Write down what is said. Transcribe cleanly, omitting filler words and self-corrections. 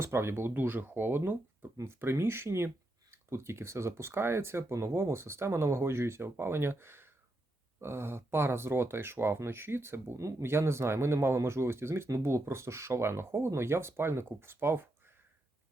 Справді було дуже холодно в приміщенні. Тут тільки все запускається, по-новому, система налагоджується, опалення. Пара з рота йшла вночі. Це було, ну, я не знаю, ми не мали можливості замітити, ну, було просто шалено холодно. Я в спальнику спав.